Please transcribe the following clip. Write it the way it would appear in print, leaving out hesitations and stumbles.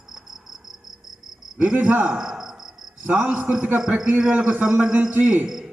వివిధ సాంస్కృతిక ప్రక్రియలకు సంబంధించి.